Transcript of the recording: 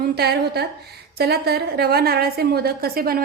तयार होतात. चला तर रवा नारळाचे मोदक कसे बनवायचे?